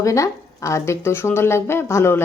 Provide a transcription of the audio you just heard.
না, আর দেখতেও সুন্দর লাগবে, ভালো।